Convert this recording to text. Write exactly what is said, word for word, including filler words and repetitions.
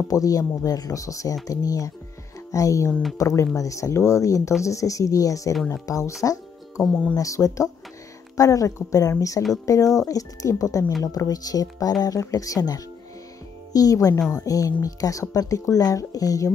Podía moverlos, o sea, tenía ahí un problema de salud y entonces decidí hacer una pausa, como un asueto, para recuperar mi salud, pero este tiempo también lo aproveché para reflexionar. Y bueno, en mi caso particular, eh, yo